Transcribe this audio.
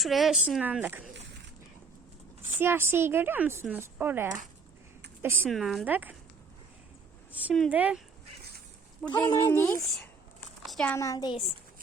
Şuraya ışınlandık. Siyah şeyi görüyor musunuz? Oraya ışınlandık. Şimdi burada minik karameldeyiz.